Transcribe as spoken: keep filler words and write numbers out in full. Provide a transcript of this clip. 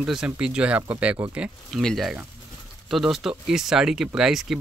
To same piece जो है आपको पैक होके मिल जाएगा। तो दोस्तों इस साड़ी की प्राइस की।